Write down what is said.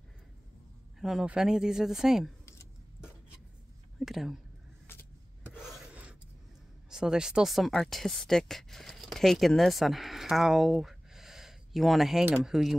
I don't know if any of these are the same. Look at them. So there's still some artistic take in this on how you want to hang them, who you